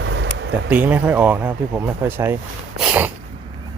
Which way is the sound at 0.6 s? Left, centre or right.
Centre.